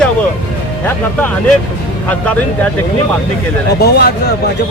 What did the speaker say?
द्यावं, ह्याकरता अनेक खासदारांनी त्या ठिकाणी मागणी केलेली आहे. भाऊ, आज भाजप.